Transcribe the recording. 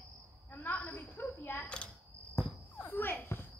I'm not gonna be poop yet. Swish.